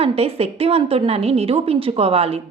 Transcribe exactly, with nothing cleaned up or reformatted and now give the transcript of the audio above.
అంటే శక్తివంతుడినని నిరూపించుకోవాలి.